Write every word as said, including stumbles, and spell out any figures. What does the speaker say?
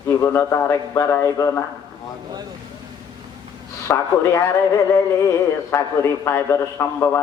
জীবনত আরেকবার আইব না। চাকরি হারে ফেলাইলে চাকরি পাইবার সম্ভাবনা।